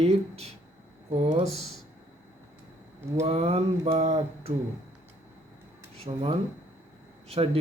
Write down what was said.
8 cos 1 ভাগ 2 সমান 60।